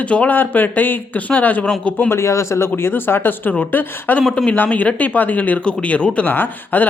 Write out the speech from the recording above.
ஜோலார்பேட்டை கிருஷ்ணராஜபுரம் குப்பம் வழியாக செல்லக்கூடியது shortest route. அது மட்டும் இல்லாமல் இரட்டை பாதைகள் இருக்கக்கூடிய ரூட்டு தான். அதில்.